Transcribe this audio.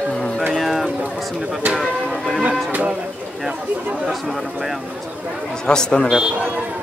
र यहाँ पश्चिम नेपालका धेरै मानिसहरू यहाँ दर्शन गर्नको लागि आउनुहुन्छ। हस्, धन्यवाद।